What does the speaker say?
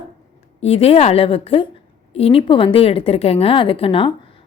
இதே அளவுக்கு இனிப்பு வந்து எடுத்திருக்கேங்க. அதுக்கு நான்